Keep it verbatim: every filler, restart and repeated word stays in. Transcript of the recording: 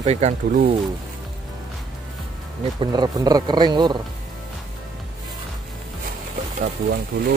Sampaikan dulu. Ini bener-bener kering lur. Kita buang dulu.